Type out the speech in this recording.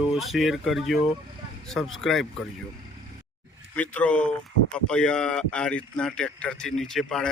Share કરજો, subscribe કરજો. મિત્રો, પપૈયા આ રીતના ટ્રેક્ટરથી નીચે પાડ્યા.